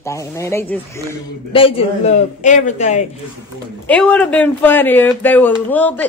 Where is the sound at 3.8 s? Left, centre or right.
Left.